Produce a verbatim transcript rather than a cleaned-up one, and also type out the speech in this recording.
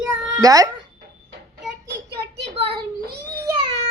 ગાય. ચોટી ચોટી ગોળિયા.